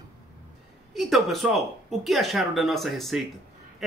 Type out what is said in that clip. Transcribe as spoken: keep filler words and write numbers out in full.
Então, pessoal, o que acharam da nossa receita?